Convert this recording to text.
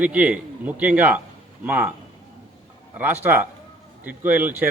దీనికి ముఖ్యంగా మా రాష్ట్ర టిడ్కో.